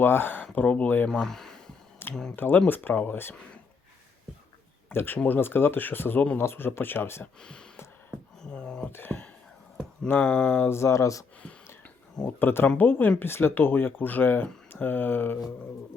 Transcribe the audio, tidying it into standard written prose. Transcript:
Проблема. От, але ми справились. Так що можна сказати, що сезон у нас вже почався. От. На зараз от притрамбовуємо після того, як вже.